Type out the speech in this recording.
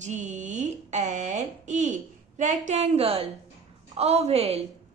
Rectangle, oval.